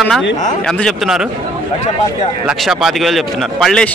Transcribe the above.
అన్న ఎంత చెప్తున్నారు? 1,25,000 చెప్తున్నారు. పళ్ళేసి.